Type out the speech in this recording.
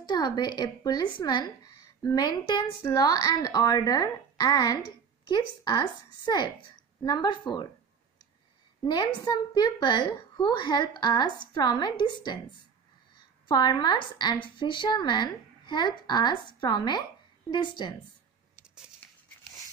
হবে, a policeman maintains law and order and keeps us safe. Number 4. Name some people who help us from a distance. Farmers and fishermen help us from a distance.